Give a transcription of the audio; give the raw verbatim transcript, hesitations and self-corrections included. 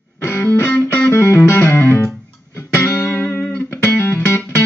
(no speech)